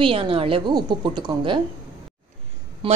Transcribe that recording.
தேவையான அளவு உப்பு போட்டுக்கோங்க.